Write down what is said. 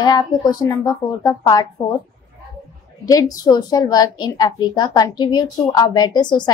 है आपके question number 4 का part 4। Did social work in Africa contribute to a better society?